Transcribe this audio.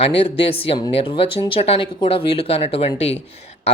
అనిర్దేశ్యం, నిర్వచించటానికి కూడా వీలు కానటువంటి.